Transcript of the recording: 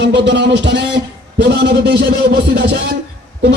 সংবর্ধনা অনুষ্ঠানে প্রধান অতিথি হিসেবে উপস্থিত আছেন।